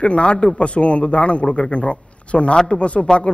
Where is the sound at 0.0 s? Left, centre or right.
Left.